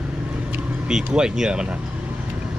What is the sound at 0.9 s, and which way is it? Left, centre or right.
Speech, centre.